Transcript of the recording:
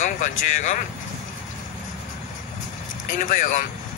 కంచు యుగం, ఇనుప యుగం.